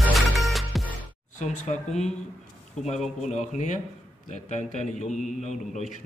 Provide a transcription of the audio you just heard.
សូមស្វាគមន៍ពុកម៉ែបងប្អូនទាំងអស់គ្នាដែលតែងតែនិយមនៅតម្រុយ។